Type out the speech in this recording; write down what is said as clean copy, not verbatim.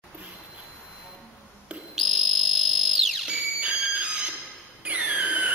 (no speech)